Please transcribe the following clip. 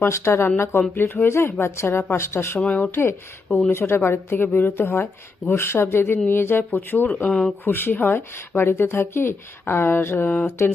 5টা রান্না কমপ্লিট হয়ে যায়। বাচ্চারা 5টার সময় ওঠে, 5:45 বাড়ির থেকে বেরোতে হয়। ঘোষ সাহেব যেদিন নিয়ে যায় প্রচুর খুশি হয়, বাড়িতে থাকি আর।